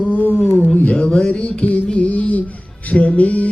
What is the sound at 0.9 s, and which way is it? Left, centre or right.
Music, left.